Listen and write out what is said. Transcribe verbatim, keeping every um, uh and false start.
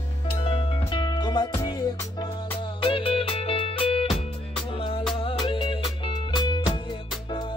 Koma tiye kumalawi, kumalawi, tiye kumalawi.